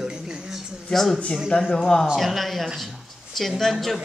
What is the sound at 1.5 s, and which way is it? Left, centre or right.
Speech, left.